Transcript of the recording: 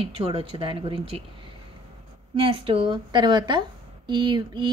చూడొచ్చు దాని గురించి. నెక్స్ట్ తర్వాత ఈ